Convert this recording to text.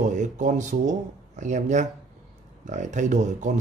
Con số anh em nhé. Đấy, thay đổi con.